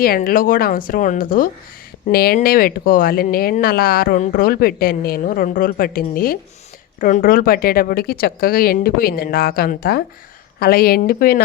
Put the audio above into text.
ఎండలో కూడా అవసరం ఉండదు, నీడనే పెట్టుకోవాలి. నీడని అలా 2 రోజులు పెట్టాను నేను. 2 రోజులు పట్టింది. 2 రోజులు పట్టేటప్పటికి చక్కగా ఎండిపోయిందండి ఆకంతా. అలా ఎండిపోయిన.